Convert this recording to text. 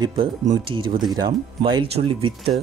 പരിപ്പ് 120 ഗ്രാം, വയൽച്ചുള്ളി വിത്ത്.